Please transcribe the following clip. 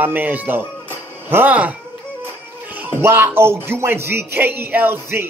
My mans though. Huh? Youngkelz.